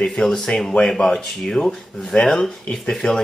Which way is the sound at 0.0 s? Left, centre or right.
Centre.